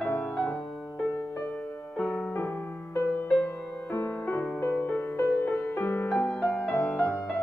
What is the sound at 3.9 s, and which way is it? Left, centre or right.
Music, left.